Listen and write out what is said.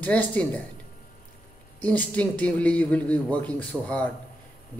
Interest in that. Instinctively you will be working so hard.